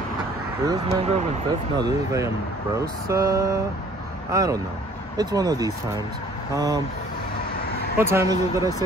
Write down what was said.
Is this Mangrove and 5th? No, this is Ambrosa. I don't know. It's one of these times. What time is it that I say?